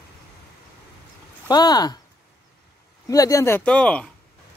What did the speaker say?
Fa. Melihat di antah tu.